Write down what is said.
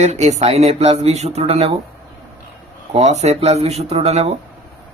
A sine A plus B সূত্রটা নেব, কস এ plus B সূত্রটা নেব।